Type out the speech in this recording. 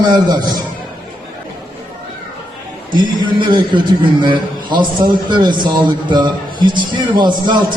Erdaş. İyi günde ve kötü günde, hastalıkta ve sağlıkta hiçbir baskı altında.